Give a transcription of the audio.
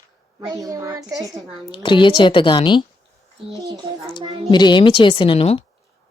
మరియు మాట చేత గాని, క్రియ చేత గాని, క్రియ చేత గాని, మీరు ఏమి చేసినను.